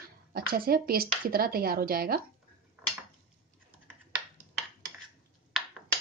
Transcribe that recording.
अच्छे से पेस्ट की तरह तैयार हो जाएगा।